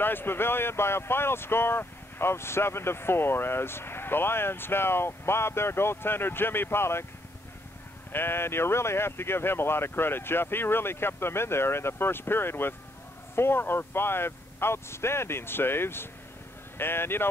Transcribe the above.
Ice Pavilion by a final score of 7-4 as the Lions now mob their goaltender Jimmy Pollock. And you really have to give him a lot of credit, Jeff. He really kept them in there in the first period with 4 or 5 outstanding saves. And, you know,